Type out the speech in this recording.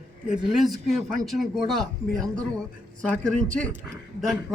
ఈ రిలీజ్కి ఫంక్షన్ కూడా మీ అందరూ సహకరించి దాన్ని.